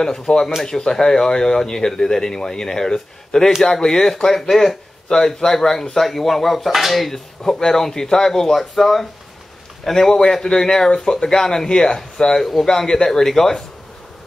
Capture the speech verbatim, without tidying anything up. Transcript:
In it for five minutes, you'll say, hey, I, I knew how to do that anyway, you know how it is. So there's your ugly earth clamp there. So say for argument's sake you want to weld something there, you just hook that onto your table like so. And then what we have to do now is put the gun in here. So we'll go and get that ready, guys.